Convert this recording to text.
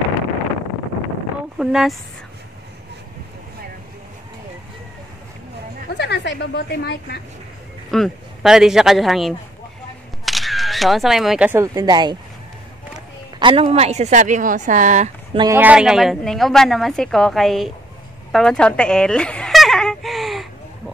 Oh, hunas. Unsa na sa ibabaw te Mike na? Para di siya kadyo hangin. So, unsa may mo kasulti, day? Anong maisasabi mo sa nangyayari ngayon? Ning uban naman si ko kay tawad sa TL.